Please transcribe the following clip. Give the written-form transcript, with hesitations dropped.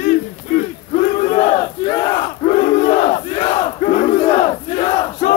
Kırmızı, siyah, kırmızı, siyah, kırmızı, siyah.